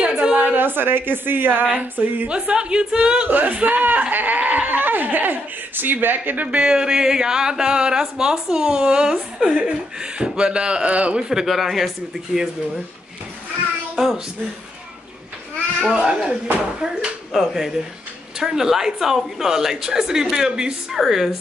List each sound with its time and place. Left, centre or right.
0.0 s a sound: centre
0.6 s a woman's voice: right; by 3.3 s centre
3.3 s a man's voice: right; by 11.9 s centre
15.9 s speech: centre